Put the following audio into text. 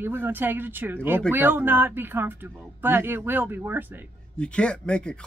We're going to tell you the truth. It will not be comfortable, but it will be worth it. You can't make a